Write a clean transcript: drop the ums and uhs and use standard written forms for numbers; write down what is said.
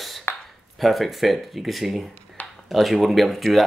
Perfect fit, you can see, else you wouldn't be able to do that.